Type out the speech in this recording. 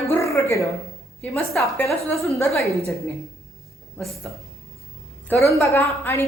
गुर्र केलं की मस्त आप्याला सुद्धा सुंदर लागेल ही चटणी. मस्त करून बघा आणि.